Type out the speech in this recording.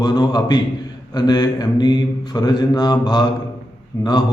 આપી અને એમની ફરજના ભાગ ન.